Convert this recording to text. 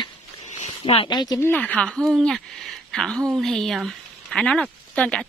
Rồi đây chính là thọ hương nha. Thọ hương thì phải nói là tên cả.